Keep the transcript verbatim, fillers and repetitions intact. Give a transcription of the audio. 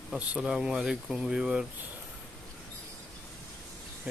अस्सलाम वालेकुम व्यूअर्स।